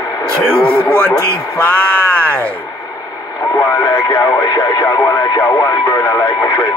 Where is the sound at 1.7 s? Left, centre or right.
Centre.